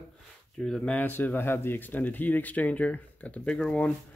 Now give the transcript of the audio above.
Do the massive, I have the extended heat exchanger, got the bigger one.